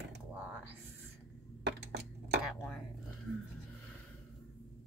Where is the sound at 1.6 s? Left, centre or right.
Right.